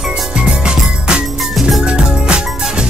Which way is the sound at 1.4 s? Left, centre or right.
Centre.